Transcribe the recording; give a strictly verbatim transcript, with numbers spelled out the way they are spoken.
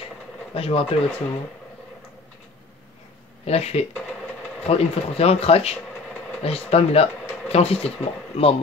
Ah, je me rappelle, ouais, de ce moment. Et là, je fais trente, une fois trente et un, crack. Là, je spam, là, quarante-six, c'est mort, mort, mort.